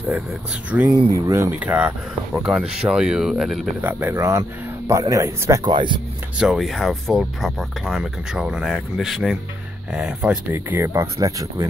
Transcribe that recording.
An extremely roomy car. We're going to show you a little bit of that later on. But anyway, spec wise, so we have full proper climate control and air conditioning, 5-speed gearbox, electric